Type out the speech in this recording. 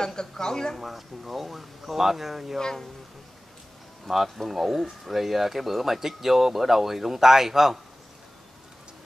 Cực khổ dữ lắm. Mệt ngủ, Mệt. Vô. Mệt buồn ngủ rồi, cái bữa mà chích vô bữa đầu thì run tay phải không?